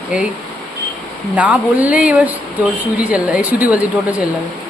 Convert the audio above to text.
এই না বললেই এবার তোর সুইটি চেল্লাবে, এই সুইটি বলছি টোটো চেল্লাবে।